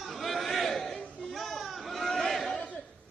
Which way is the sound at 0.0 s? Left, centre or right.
Centre.